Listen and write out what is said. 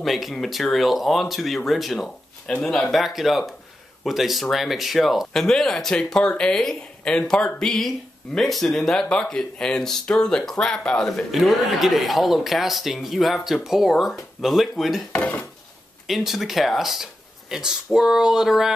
Making material onto the original. And then I back it up with a ceramic shell. And then I take part A and part B, mix it in that bucket, and stir the crap out of it. In order to get a hollow casting, you have to pour the liquid into the cast and swirl it around.